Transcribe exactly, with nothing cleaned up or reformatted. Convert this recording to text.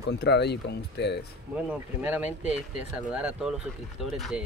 Encontrar allí con ustedes. Bueno, primeramente este, saludar a todos los suscriptores de